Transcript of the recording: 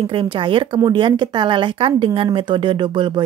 Cream cair, kemudian kita lelehkan dengan metode double boiling.